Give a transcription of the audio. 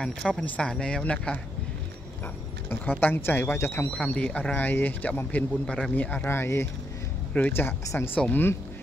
เข้าพรรษาแล้วนะคะ เขาตั้งใจว่าจะทำความดีอะไร จะบำเพ็ญบุญบารมีอะไร หรือจะสั่งสม